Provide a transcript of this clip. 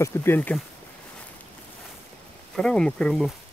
По ступенькам. К правому крылу.